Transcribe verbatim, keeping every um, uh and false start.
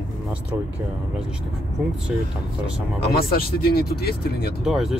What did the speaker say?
Настройки различных функций, там та же самая. А массаж сидений тут есть или нет? Да, здесь.